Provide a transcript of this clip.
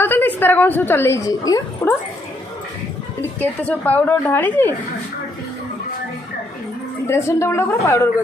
ସେ ତାର କ'ଣ ସବୁ ଚଲେଇଛି। ଇଏ ପୁରା ଏଠି କେତେ ସବୁ ପାଉଡର ଢାଳିଛି। ଡ୍ରେସିଂ ଟେବୁଲଟା ପୁରା ପାଉଡର।